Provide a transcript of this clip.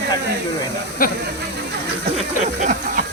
30 euro.